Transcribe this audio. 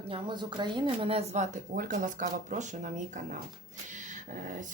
Дня, ми з України. Мене звати Ольга. Ласкаво прошу на мій канал.